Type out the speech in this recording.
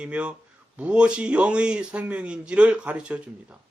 무엇이 영의 생명인지를 가르쳐 줍니다.